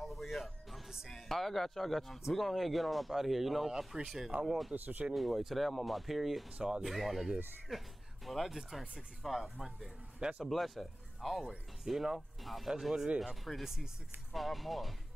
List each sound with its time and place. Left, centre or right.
0.0 s music: centre
1.1 s speech: centre
4.7 s speech: right
5.1 s speech: centre